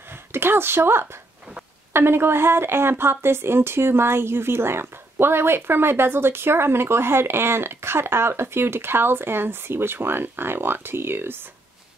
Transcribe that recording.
Decals show up! I'm going to go ahead and pop this into my UV lamp. While I wait for my bezel to cure, I'm going to go ahead and cut out a few decals and see which one I want to use.